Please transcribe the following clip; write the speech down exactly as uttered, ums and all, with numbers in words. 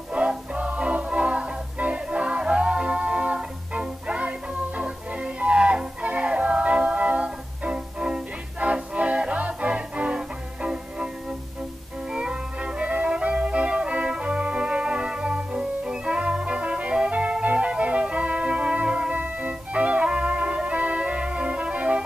Podkowa nie za rok, kraj buzi jeszcze rok i tak się rozejdziemy.